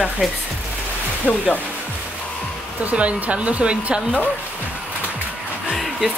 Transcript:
Trajes. Here we go. Esto se va hinchando, se va hinchando. Y esto